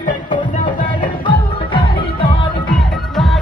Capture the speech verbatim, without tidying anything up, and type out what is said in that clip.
कोन्या बैरण बहू।